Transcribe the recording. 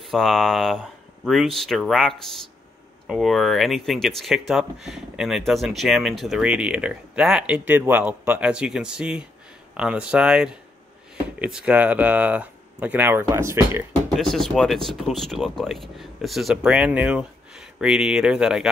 Roost or rocks or anything gets kicked up and it doesn't jam into the radiator. That it did well, but as you can see on the side, it's got like an hourglass figure. This is what it's supposed to look like. This is a brand new radiator that I got.